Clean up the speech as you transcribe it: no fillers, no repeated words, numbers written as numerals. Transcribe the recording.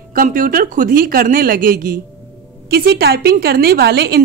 Computer खुद ही करने लगेगी। किसी टाइपिंग करने वाले।